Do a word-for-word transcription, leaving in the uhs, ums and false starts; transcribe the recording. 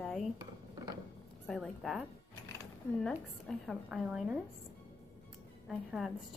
So I like that. Next, I have eyeliners. I have this